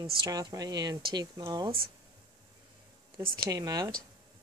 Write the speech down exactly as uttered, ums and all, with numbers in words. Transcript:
Strathroy Antique Malls. This came out.